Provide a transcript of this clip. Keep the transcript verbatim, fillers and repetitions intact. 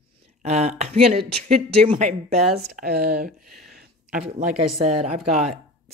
Uh, I'm gonna do my best. Uh, I've, like I said, I've got